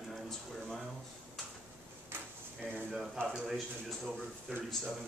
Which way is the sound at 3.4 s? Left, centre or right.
Centre.